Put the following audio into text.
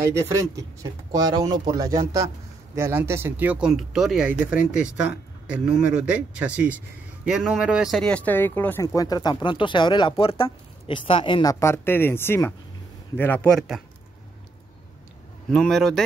Ahí de frente se cuadra uno por la llanta de adelante sentido conductor y ahí de frente está el número de chasis. Y el número de serie de este vehículo se encuentra tan pronto se abre la puerta, está en la parte de encima de la puerta. Número de